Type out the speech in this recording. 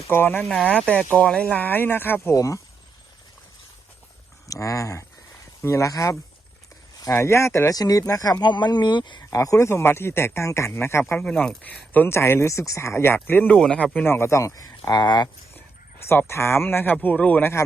กอหนาๆ แตกกอหลายๆ นะครับผม นี่แหละครับ หญ้าแต่ละชนิดนะครับ เพราะมันมีคุณสมบัติที่แตกต่างกันนะครับ คันพี่น้องสนใจหรือศึกษาอยากเรียนรู้นะครับ พี่น้องก็ต้องสอบถามนะครับ ผู้รู้นะครับ